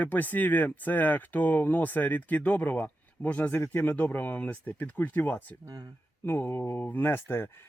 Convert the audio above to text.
При посіві це хто вносить рідкі добрива, можна з рідкими добривами внести під культивацію. Ну, внести.